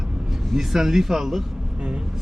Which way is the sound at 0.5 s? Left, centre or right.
Centre.